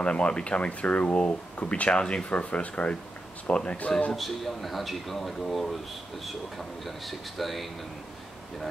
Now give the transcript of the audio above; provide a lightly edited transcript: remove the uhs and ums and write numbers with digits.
That might be coming through or could be challenging for a first grade spot next season? Obviously young Haji Gligor is sort of coming, he's only 16, and you know,